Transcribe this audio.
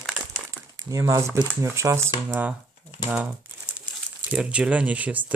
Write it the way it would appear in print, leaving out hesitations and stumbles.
Nie ma zbytnio czasu na pierdzielenie się z